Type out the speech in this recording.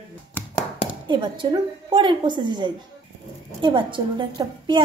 এবার চলুন পরের প্রসেসে যাই। এবার চলুন একটা পেঁয়াজ।